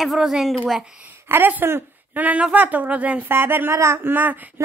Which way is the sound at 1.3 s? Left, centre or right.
Right.